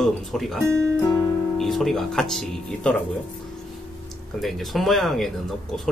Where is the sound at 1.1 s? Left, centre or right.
Centre.